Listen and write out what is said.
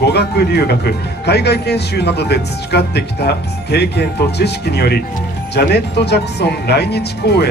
語学留学、海外研修などで培ってきた経験と知識により、ジャネット・ジャクソン来日公演。